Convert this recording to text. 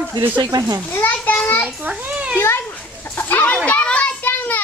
Did you shake my hand? You like donuts? Shake my hand. You like donuts?